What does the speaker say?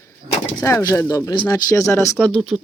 Це вже добре. Значить, я зараз кладу тут.